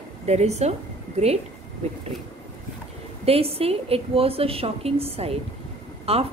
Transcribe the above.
There is a great victory. They say it was a shocking sight.